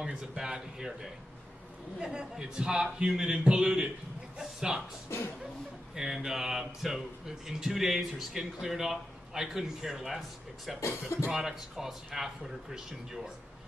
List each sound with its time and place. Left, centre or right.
0.0 s speech: centre
2.0 s speech: centre
5.9 s speech: centre